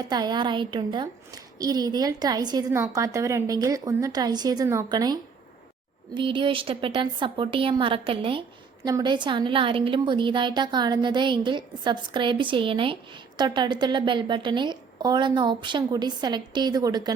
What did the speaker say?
തയ്യാറായിട്ടുണ്ട്. ഈ രീതിയിൽ ട്രൈ ചെയ്ത് നോക്കാത്തവരുണ്ടെങ്കിൽ ഒന്ന് ട്രൈ ചെയ്ത് നോക്കണേ. വീഡിയോ ഇഷ്ടപ്പെട്ടാൽ സപ്പോർട്ട് ചെയ്യാൻ മറക്കല്ലേ. നമ്മുടെ ചാനൽ ആരെങ്കിലും പുതിയതായിട്ടാണ് കാണുന്നത് എങ്കിൽ സബ്സ്ക്രൈബ് ചെയ്യണേ. തൊട്ടടുത്തുള്ള ബെൽ ബട്ടണിൽ ഓൾ എന്ന ഓപ്ഷൻ കൂടി സെലക്ട് ചെയ്ത് കൊടുക്കണം.